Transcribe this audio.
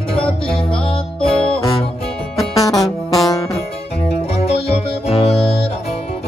Platicando. Cuando yo me muera.